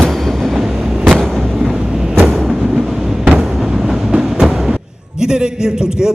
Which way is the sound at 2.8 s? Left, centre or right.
Centre.